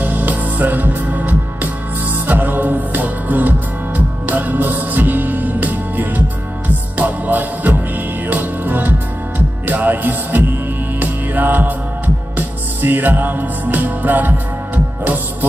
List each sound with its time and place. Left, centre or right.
0.0 s music: right